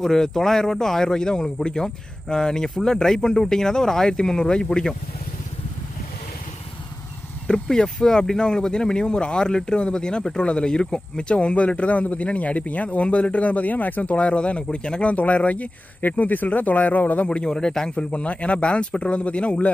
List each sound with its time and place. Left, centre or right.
0.0 s speech: centre
7.4 s speech: centre; by 14.1 s left
14.1 s speech: left
15.1 s speech: left
17.5 s speech: centre
18.1 s speech: left